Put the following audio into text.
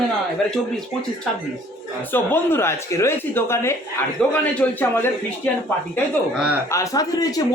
না, এবারে 24, 25, 26। সো বন্ধুরা, আজকে রয়েছি দোকানে, আর দোকানে চলছে আমাদের খ্রিস্টিয়ান পার্টি, তাই তো? হ্যাঁ। আর সাথে রয়েছে।